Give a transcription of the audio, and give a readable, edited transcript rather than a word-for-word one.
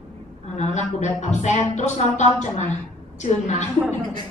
Anak-anak udah absen, terus nonton cenah, cenah.